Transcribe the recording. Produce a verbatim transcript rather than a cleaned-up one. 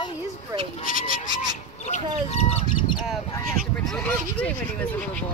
He is brave because um, I had to protect T J when he was a little boy.